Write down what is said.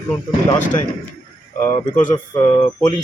ఉంటుంది. Last time because of polling.